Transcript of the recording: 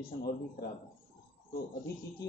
और भी ख़राब है। तो अभी टीटी।